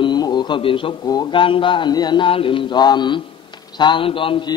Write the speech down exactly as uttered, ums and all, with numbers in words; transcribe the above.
หมู่เขาเป็นศพกูกันบ้านเนี่ยนาลืมจอม ช้างจอมพี